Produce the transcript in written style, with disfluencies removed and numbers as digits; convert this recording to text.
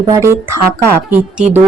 পরিবারে থাকা পিতৃদোষ।